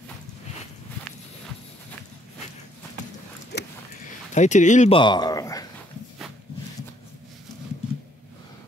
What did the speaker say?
타이틀 1번.